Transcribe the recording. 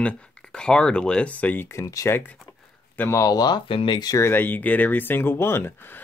Card list so you can check them all off and make sure that you get every single one.